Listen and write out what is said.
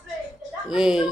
Yay.